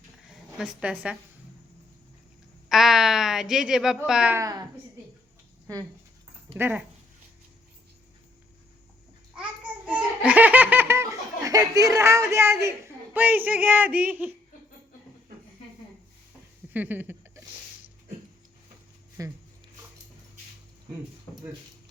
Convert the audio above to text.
मस्त असा. आ जे जे बाप्पा. धरा. ती राहू द्या आधी, पैसे घ्या आधी.